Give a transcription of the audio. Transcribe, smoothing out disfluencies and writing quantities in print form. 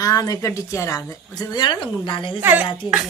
ആന്ന് കെട്ടിച്ചേരാന്ന്. മുണ്ടാണ്.